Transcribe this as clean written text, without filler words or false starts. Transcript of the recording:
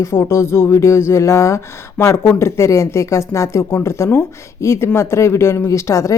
Photos videos ಎಲ್ಲ ಮಾಡ್ಕೊಂಡಿರ್ತಾರೆ ಅಂತ ಕಸ್ ನಾ ತಿಳ್ಕೊಂಡಿರ್ತಾನು. ಇದು ಮಾತ್ರ ವಿಡಿಯೋ ನಿಮಗೆ ಇಷ್ಟ ಆದರೆ.